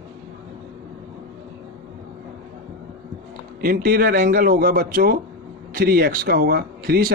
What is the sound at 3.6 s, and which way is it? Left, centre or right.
Speech, right.